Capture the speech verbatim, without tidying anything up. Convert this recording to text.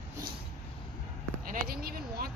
And I didn't even want